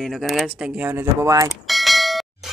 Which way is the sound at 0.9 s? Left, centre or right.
Right.